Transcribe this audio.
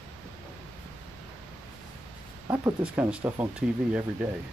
I put this kind of stuff on TV every day.